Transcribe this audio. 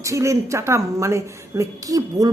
ছিলেন চাটা, মানে মানে কি বলবো।